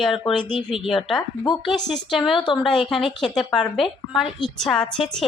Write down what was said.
Share করে দিই ভিডিওটা। বুকে সিস্টেমেও তোমরা এখানে খেতে পারবে। আমার ইচ্ছা আছে।